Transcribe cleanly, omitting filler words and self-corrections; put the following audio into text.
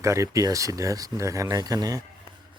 গাড়ি পিয়াসি দেশ। দেখেন এখানে।